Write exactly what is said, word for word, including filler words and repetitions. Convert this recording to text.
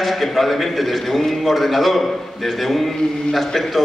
Que probablemente desde un ordenador, desde un aspecto